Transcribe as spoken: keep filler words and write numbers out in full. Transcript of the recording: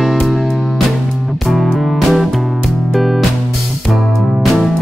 (no speech)